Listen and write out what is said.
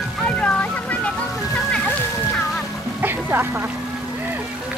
Rồi xong hai mẹ con mình sống ảo luôn con sò. Sợ.